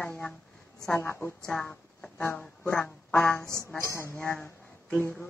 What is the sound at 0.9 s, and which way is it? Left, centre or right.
Speech, left.